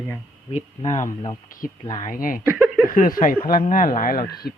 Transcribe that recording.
หยัง วิดน้ำแล้วคิดหลายไง ก็คือใช้พลังงานหลายแล้วคิด